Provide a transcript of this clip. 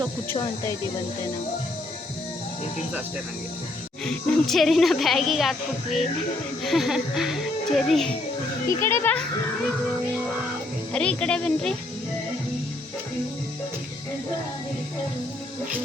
ಕುಚ್ಚೋ ಅಂತ ಇದೀವಂತೆ ನಾವು. ನೀನು ತಿನ್ಸು ಅಷ್ಟೇ ನನಗೆ. ನಮ್ಮ ಚೆರಿನ ಬ್ಯಾಗಿಗೆ ಹಾಕ್ಬಿಟ್ವಿ. ಚೆರಿ, ಈ ಕಡೆ ಬಾ. ಅರೆ, ಈ ಕಡೆ ಬನ್ರಿ.